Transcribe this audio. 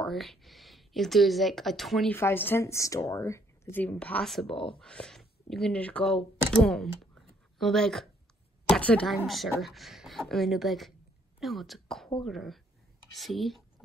If there's like a 25-cent store, it's even possible. You can just go boom. I'll be like, that's a dime, sir. And then you'll be like, no, it's a quarter. See?